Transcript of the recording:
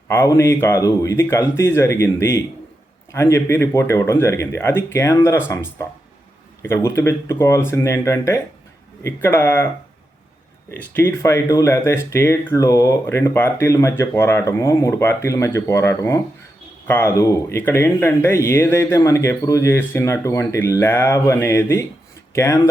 ఆవు నెయ్యి కాదు, ఇది కల్తీ జరిగింది అని చెప్పి రిపోర్ట్ ఇవ్వడం జరిగింది. అది కేంద్ర సంస్థ. ఇక్కడ గుర్తుపెట్టుకోవాల్సింది ఏంటంటే, ఇక్కడ స్ట్రీట్ ఫైటు లేకపోతే స్టేట్లో రెండు పార్టీల మధ్య పోరాటము, మూడు పార్టీల మధ్య పోరాటము కాదు. ఇక్కడ ఏంటంటే ఏదైతే మనకి అప్రూవ్ చేసినటువంటి ల్యాబ్ అనేది కేంద్ర.